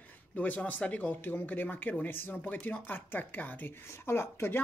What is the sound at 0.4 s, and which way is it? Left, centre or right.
Speech, left.